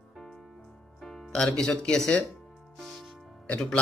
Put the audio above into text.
তাৰপিছত কি আছে? এইটো।